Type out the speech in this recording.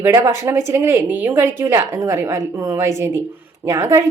ഇവിടെ ഭക്ഷണം വെച്ചില്ലെങ്കിലേ നീയും കഴിക്കൂല എന്ന് പറയും വൈജയന്തി. ഞാൻ.